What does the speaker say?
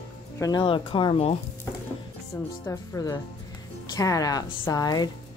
Vanilla caramel. Some stuff for the cat outside.